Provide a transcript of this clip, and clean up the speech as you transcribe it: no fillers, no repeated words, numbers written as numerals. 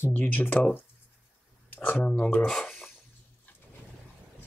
Digital хронограф.